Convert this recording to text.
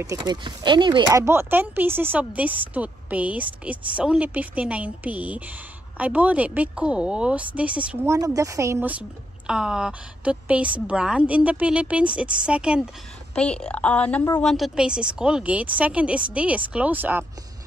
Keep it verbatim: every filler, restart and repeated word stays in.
Quid. Anyway, I bought ten pieces of this toothpaste. It's only fifty-nine p. I bought it because this is one of the famous uh, toothpaste brand in the Philippines. It's second, pay, uh, number one toothpaste is Colgate. Second is this, Close Up.